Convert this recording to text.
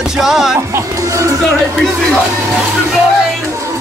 John. This is not ABC. This is not.